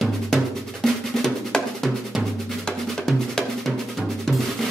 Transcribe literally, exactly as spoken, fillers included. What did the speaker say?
(no speech)